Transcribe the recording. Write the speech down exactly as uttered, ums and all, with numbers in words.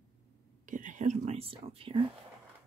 Get ahead of myself here.